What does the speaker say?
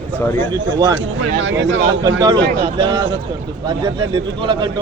Sorry. Chavan काँग्रेसला कंटाळून, आपल्या राज्यातल्या नेतृत्वाला कंटाळून.